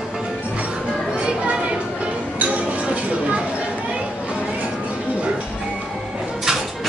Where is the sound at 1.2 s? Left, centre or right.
Centre.